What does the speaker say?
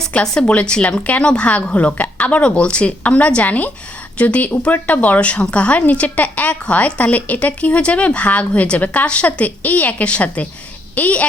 ক্লাসে বলেছিলাম কেন ভাগ হলো, আবারও বলছি, আমরা জানি যদি উপরেরটা বড় সংখ্যা হয় নিচেরটা এক হয়, তাহলে এটা কি হয়ে যাবে? ভাগ হয়ে যাবে। কার সাথে? এই একের সাথে। এই।